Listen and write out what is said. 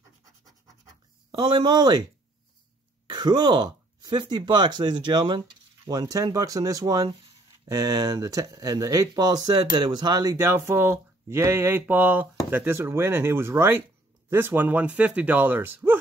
Holy moly. Cool. 50 bucks, ladies and gentlemen. Won 10 bucks on this one. And the 8 ball said that it was highly doubtful. Yay, 8 ball, that this would win, and he was right. This one won $50.